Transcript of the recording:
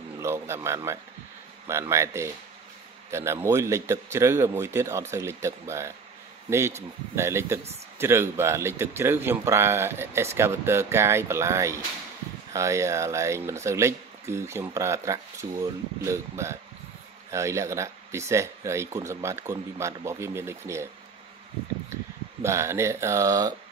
លងតែប៉ុន្មានម៉ែត្រទេតែណាមួយលិចទឹកជ្រៅមួយទៀតអត់សូវលិចទឹកបាទនេះដែលលិចទឹកជ្រៅបាទលិចទឹកជ្រៅខ្ញុំប្រើ excavator កាយបន្លាយហើយកន្លែងមិនសូវលិចគឺខ្ញុំប្រើត្រាក់ព្យួរលើកបាទហើយលក្ខណៈពិសេសហើយគុណសម្បត្តិគុណវិបត្តិរបស់វាមានដូចគ្នាបាទនេះ។